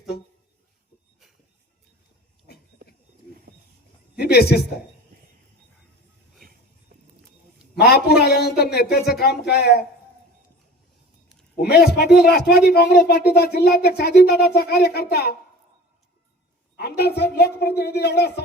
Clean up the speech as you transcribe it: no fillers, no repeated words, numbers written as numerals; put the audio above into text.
ही बेशिस्त आहे. महापूर आल्यानंतर नेत्याचं काम काय आहे? उमेश पाटील राष्ट्रवादी काँग्रेस पार्टीचा जिल्हाध्यक्ष, अजितदादाचा कार्यकर्ता, आमदार साहेब लोकप्रतिनिधी, एवढा.